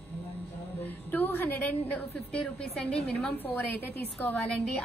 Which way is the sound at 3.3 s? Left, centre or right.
Left.